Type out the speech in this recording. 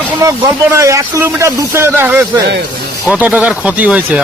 কোনো গল্প নাই, 1 কিলোমিটার দূর থেকে দেখা গেছে। কত টাকার ক্ষতি হয়েছে?